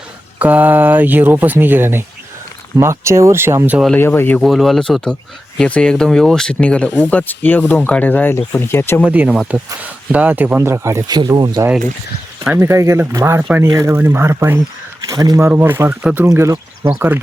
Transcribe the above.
का हे रोपच निघालं नाही. मागच्या वर्षी आमचंवालं या बाई हे गोलवालंच होतं, याचं एकदम व्यवस्थित निघालं. उगाच एक दोन काड्या जायले, पण याच्यामध्ये ना मात्र 10 ते 15 काड्या फेल होऊन जायले. आम्ही काय केलं, मार पाणी येड्यावानी मार पाणी आणि मारू मारू फार कतरून गेलो मोकार.